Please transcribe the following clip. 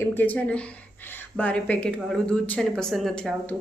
કેમ કે છે ને બારે પેકેટવાળું દૂધ છે ને પસંદ નથી આવતું.